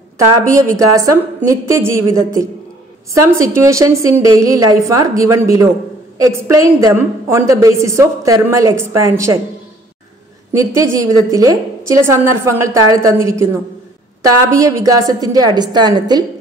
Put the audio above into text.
താപീയ വികാസം നിത്യജീവിതത്തിൽ. Some situations in daily life are given below. Explain them on the basis of thermal expansion. നിത്യജീവിതത്തിലെ ചില സന്ദർഭങ്ങൾ താഴെ തന്നിരിക്കുന്നു. താപീയ വികാസത്തിന്റെ അടിസ്ഥാനത്തിൽ.